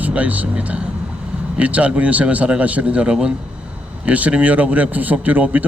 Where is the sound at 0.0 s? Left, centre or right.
Right.